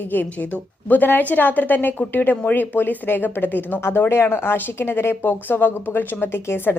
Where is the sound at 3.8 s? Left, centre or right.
Left.